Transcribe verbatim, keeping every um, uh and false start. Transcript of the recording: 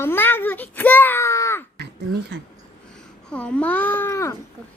อมมากเลยค่ะ ตรงนี้ค่ะ หอมมาก